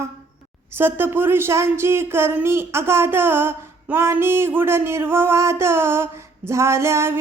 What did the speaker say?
सत्पुरुषांची करणी अगाध, वाणी गुढ निर्विवाद झाल्या.